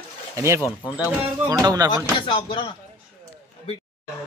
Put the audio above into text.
এমিয়ার ফোনটা উনার ফোন। ঠিক আছে, অফ করো না।